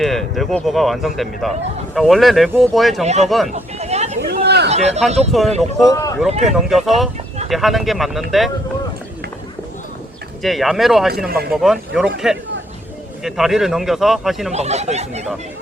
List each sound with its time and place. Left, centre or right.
0.0 s speech: centre
3.0 s speech: right
3.2 s speech: centre
3.5 s a sound: right
4.2 s a sound: right
4.7 s speech: right
5.3 s speech: centre
5.9 s speech: centre
6.4 s speech: centre
10.4 s speech: centre
14.5 s speech: right